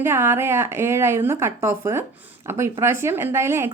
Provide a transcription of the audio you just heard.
67 ആയിരുന്നു cut off. അപ്പോൾ ഇപ്രാവശ്യം എന്തായാലും.